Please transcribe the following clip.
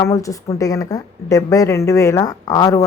గ్రాములు చూసుకుంటే కనుక 72,600.